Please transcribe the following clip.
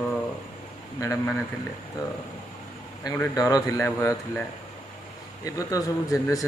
Madam ମାନେ ଥିଲେ, ତ ତାଙ୍କୁ ଗୋଟେ ଡର ଥିଲା, ଭୟ ଥିଲା। ଏବେ ତ ସବୁ ଜେନେରେସନ୍।